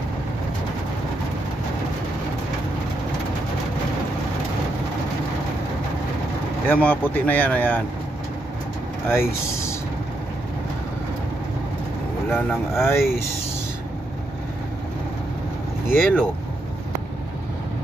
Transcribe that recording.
Ayan, mga puti na yan, ayan. Ice. Wala nang ice. Yellow.